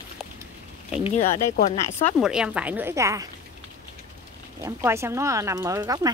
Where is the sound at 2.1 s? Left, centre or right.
Centre.